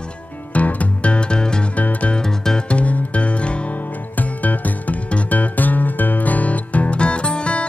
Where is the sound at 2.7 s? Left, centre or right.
Left.